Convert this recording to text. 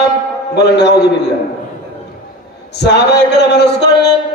বলেন নাউযুবিল্লাহ। সাহাবায়ে কেরাম আরজ করলেন,